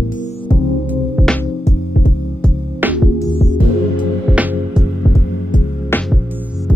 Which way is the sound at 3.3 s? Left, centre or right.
Left.